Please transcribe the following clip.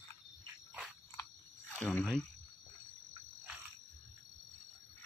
দেখুন ভাই।